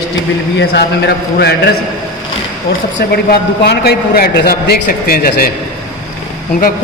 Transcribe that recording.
Bill भी है साथ में, मेरा पूरा एड्रेस, और सबसे बड़ी बात दुकान का ही पूरा एड्रेस आप देख सकते हैं। जैसे उनका।